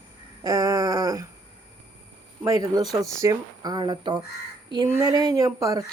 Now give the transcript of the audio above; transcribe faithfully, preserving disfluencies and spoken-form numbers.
മരുന്ന് സസ്യം ആണ് കേട്ടോ. ഇന്നലെ ഞാൻ പറിച്ചു.